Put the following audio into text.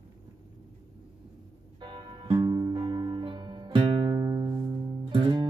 (no speech)